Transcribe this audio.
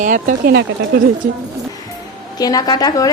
এত কেনাকাটা করেছি। কেনাকাটা করে।